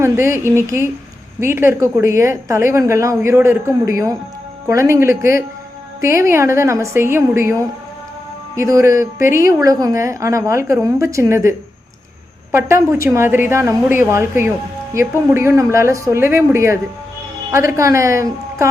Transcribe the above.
வந்து இன்னைக்கு வீட்டில் இருக்கக்கூடிய தலைவன்கள்லாம் உயிரோடு இருக்க முடியும். குழந்தைங்களுக்கு தேவையானதை நம்ம செய்ய முடியும். இது ஒரு பெரிய உலகங்க, ஆனால் வாழ்க்கை ரொம்ப சின்னது. பட்டாம்பூச்சி மாதிரி தான் நம்முடைய வாழ்க்கையும். எப்போ முடியும் நம்மளால் சொல்லவே முடியாது. அதற்கான.